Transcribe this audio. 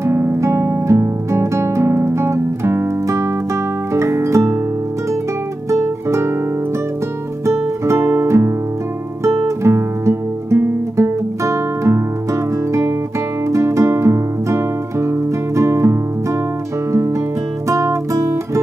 (no speech)